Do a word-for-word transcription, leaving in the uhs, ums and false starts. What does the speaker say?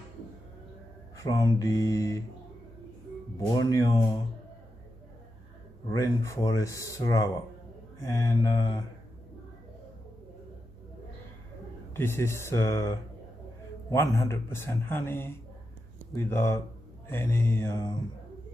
From the Borneo Rainforest Sarawak, and uh, this is uh, one hundred percent honey without any um,